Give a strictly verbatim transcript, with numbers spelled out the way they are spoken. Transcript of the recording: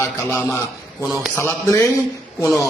কালামা, কোনো সালাত নেই, কোনো।